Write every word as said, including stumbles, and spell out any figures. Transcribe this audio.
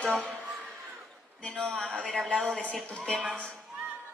De no haber hablado de ciertos temas.